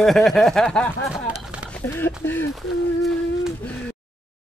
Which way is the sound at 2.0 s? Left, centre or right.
Centre.